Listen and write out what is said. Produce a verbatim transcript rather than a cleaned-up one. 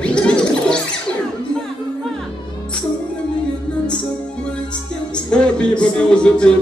More people music, people.